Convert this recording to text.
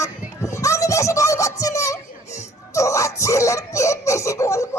আমি বেশি গোল করছি না, তোমার ছেলের পেট বেশি গোল।